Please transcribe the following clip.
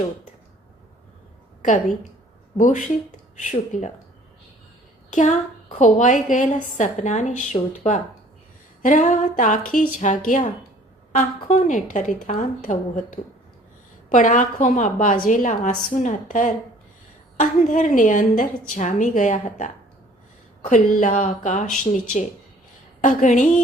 શોધ. કવિ ભૂષિત શુક્લ. ક્યાં ખોવાઈ ગયેલા સપનાને શોધવા રાત આખી જાગ્યા આંખોને ઠરીઠામ થવું હતું, પણ આંખોમાં બાજેલા આંસુના થર અંદર ને અંદર જામી ગયા હતા. ખુલ્લા આકાશ નીચે અગણી.